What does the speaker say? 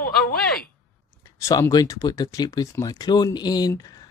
Away. So I'm going to put the clip with my clone in.